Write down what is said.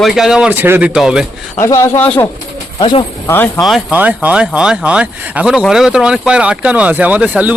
সবাইকে আগে আমার ছেড়ে দিতে হবে। আসো আসো আসো আসো, হায় হায় হায় হায় হায় হায়। এখনো ঘরের ভেতর অনেক পায়রা আটকানো আছে আমাদের। সাল্লু।